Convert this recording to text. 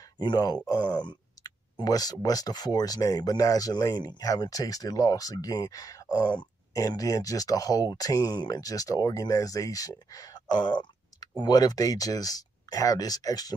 You know, what's the forward's name? Betnijah Laney, having tasted loss again. And then just the whole team and just the organization. What if they just have this extra